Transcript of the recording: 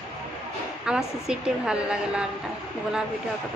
আমার শিশিরটাই ভালো লাগে লালটা, গোলাপিটা অতটা।